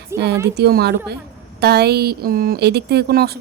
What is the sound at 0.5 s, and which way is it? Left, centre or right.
A woman's voice, right.